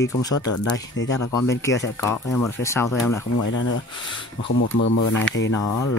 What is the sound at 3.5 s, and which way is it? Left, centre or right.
Music, left.